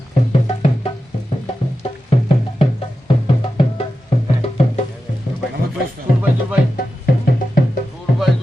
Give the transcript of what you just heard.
(no speech)